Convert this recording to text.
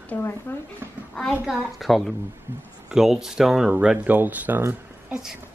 The red one. I got. It's called Goldstone or Red Goldstone. It's.